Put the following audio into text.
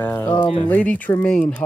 Lady Tremaine.